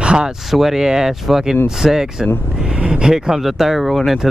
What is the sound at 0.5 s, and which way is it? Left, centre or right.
Speech, centre.